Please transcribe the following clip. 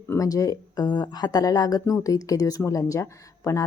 म्हणजे हाताला लागत नव्हतं इतके दिवस मुलांच्या, पण.